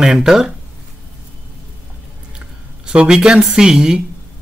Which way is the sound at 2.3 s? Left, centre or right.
Centre.